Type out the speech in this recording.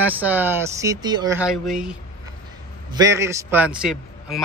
Nasa city or highway, very responsive ang